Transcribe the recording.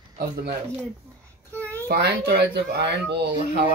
Of the metal. Fine threads of iron wool, however.